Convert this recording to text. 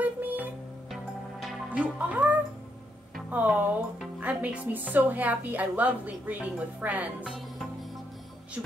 With me? You are? Oh, that makes me so happy. I love reading with friends. Should